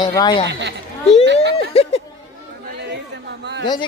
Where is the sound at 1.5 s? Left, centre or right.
Left.